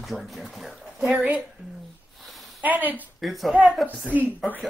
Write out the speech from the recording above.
Drink in here. There is, and it's a Pepsi. Okay.